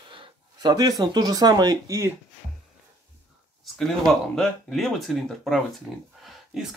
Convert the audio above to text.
Соответственно, то же самое и с коленвалом, да? Левый цилиндр, правый цилиндр. И с